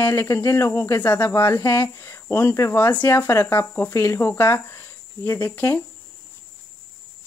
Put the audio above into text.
लेकिन जिन लोगों के ज़्यादा बाल हैं उन पे वाज़ेह फ़र्क आपको फ़ील होगा। ये देखें।